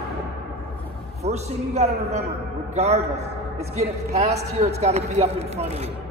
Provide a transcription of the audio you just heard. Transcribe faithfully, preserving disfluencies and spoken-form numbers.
First thing you gotta remember, regardless, is get it past here, it's gotta be up in front of you.